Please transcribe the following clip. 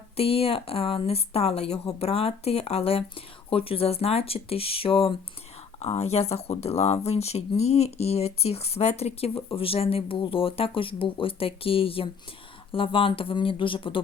Не стала його брати, але хочу зазначити, що я заходила в інші дні і цих светриків вже не було. Також був ось такий лавандовий, мені дуже подобається.